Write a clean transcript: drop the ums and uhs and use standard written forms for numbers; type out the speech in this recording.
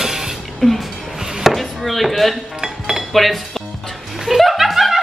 It's really good, but it's f***ed.